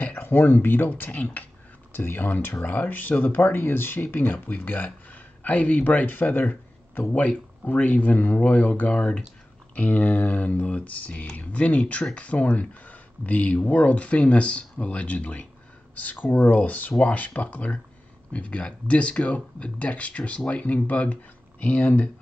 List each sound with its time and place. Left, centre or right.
0.0 s speech: left
1.9 s speech: left